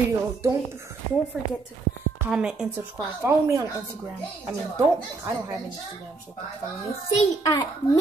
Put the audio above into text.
Video. Don't forget to comment and subscribe. Follow me on Instagram. I mean, I don't have an Instagram, so don't follow me. See.